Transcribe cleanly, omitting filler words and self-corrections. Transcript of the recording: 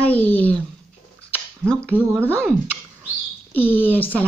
Y... No, qué gordo. Y se la